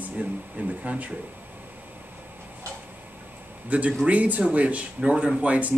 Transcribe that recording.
In the country. The degree to which Northern whites